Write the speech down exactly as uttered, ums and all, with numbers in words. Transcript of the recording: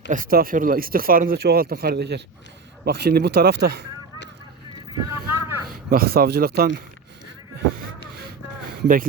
Estağfirullah. İstiğfarınızı çoğaltın kardeşler. Bak şimdi bu tarafta bak savcılıktan bekle.